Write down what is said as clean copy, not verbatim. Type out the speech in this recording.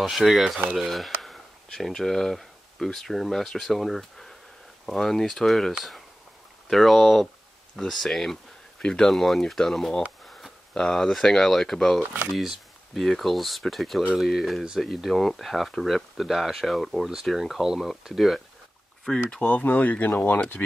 I'll show you guys how to change a booster master cylinder on these Toyotas. They're all the same. If you've done one, you've done them all. The thing I like about these vehicles particularly is that you don't have to rip the dash out or the steering column out to do it. For your 12 mil, you're going to want it to be